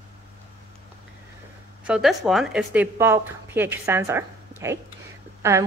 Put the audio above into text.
So this one is the bulb pH sensor, okay? And